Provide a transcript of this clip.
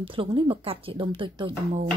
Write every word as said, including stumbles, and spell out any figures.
ធ្លុងនេះមកកាត់ជាដុំតូចៗល្មម។